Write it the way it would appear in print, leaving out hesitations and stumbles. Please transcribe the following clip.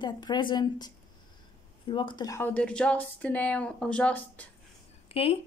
At present، في الوقت الحاضر، just now أو just. Okay.